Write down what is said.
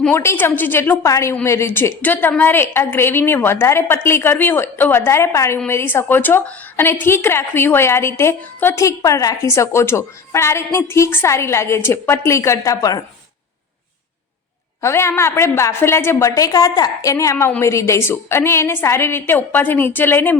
મોટી ચમચી જેટલું પાણી ઉમેર્યું છે. જો તમારે આ ગ્રેવીને વધારે પતલી કરવી હોય તો વધારે પાણી ઉમેરી શકો છો અને થીક રાખવી હોય આ રીતે તો થીક પણ રાખી શકો છો, પણ આ રીતની થીક સારી લાગે છે પતલી કરતાં પણ. હવે આમાં આપણે બાફેલા જે બટેકા હતા એને આમાં ઉમેરી દઈશું અને એને સારી રીતે ઉપરથી નીચે લઈને.